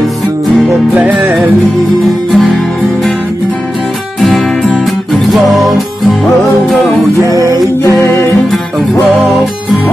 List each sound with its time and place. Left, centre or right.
0.9 s music: right
2.3 s music: centre
7.2 s music: right